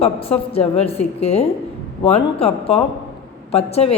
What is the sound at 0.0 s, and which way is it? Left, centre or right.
A woman's voice, left.